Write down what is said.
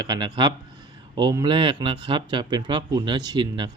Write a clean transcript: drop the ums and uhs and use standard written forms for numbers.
กันนะครับ องค์แรกนะครับจะเป็นพระกุเนื้อชินนะ